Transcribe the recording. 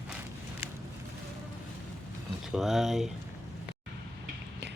สวย